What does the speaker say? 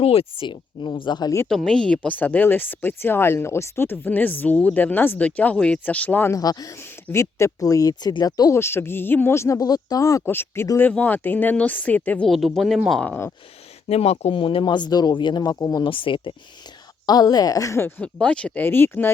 Році. Ну, взагалі-то ми її посадили спеціально ось тут внизу, де в нас дотягується шланга від теплиці, для того, щоб її можна було також підливати і не носити воду, бо нема кому, нема здоров'я, нема кому носити. Але, бачите, рік на